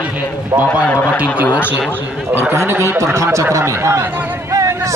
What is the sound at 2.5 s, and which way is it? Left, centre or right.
Speech, right.